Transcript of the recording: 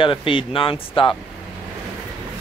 Gotta feed non-stop.